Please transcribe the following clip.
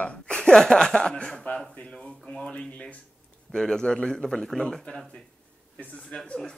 En esa parte, y luego cómo habla inglés. Deberías ver la película. No, espérate. Esto es una.